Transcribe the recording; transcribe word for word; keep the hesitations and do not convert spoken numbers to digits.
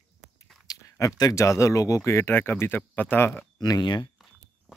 अब तक ज़्यादा लोगों को ये ट्रैक अभी तक पता नहीं है।